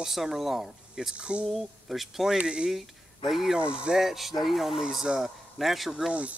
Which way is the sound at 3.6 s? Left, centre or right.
Right.